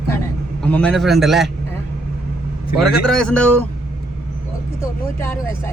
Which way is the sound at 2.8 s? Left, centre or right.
Centre.